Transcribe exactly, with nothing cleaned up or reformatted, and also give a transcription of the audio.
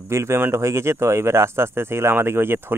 Bill payment হয়ে গেছে। তো এবারে আস্তে আস্তে সেগুলো আমাদেরকে ওই যে থলি।